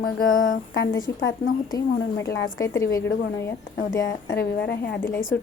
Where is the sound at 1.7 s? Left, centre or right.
Centre.